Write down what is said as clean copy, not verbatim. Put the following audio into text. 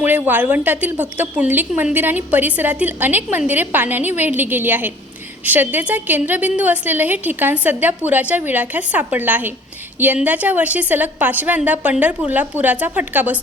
वाळवंटातील भक्त पुंडलिक मंदिर आणि परिसरातील अनेक मंदिरे पाण्याने वेढली गेली आहेत. श्रद्धेचा केंद्रबिंदू असलेलं हे ठिकाण सध्या पुराच्या विळख्यात सापडलं आहे. यंदाच्या वर्षी सलग पाचव्यांदा पंढरपूरला पुराचा फटका बसतो.